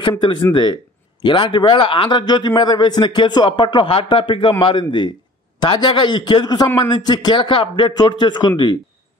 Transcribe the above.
విషయం తెలిసిందే. ఇలాంటి వేళ ఆంధ్రజ్యోతి మీద వేసిన కేసు అప్పట్లో హాట్ టాపిక్ గా మారింది. తాజాగా ఈ కేసుకు సంబంధించి కీలక అప్డేట్ చోటు చేసుకుంది.